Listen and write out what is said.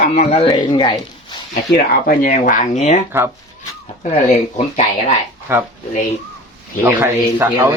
เอามาละเลงไงไอ้ที่เราเอาไปแยงวางเงี้ย ครับ เราก็ละเลงขนไก่ก็ได้ ครับ เลงเท เอาไข่ เลงเท เอา